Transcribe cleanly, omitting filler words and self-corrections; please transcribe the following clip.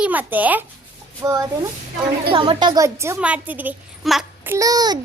ಮತ್ತೆ ಅದೇನು ಟೊಮೊಟೊ ಗೊಜ್ಜು ಮಾಡ್ತಿದ್ವಿ ಮಕ್ಕಳು.